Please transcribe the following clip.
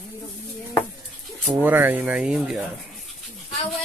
Pura gallina india.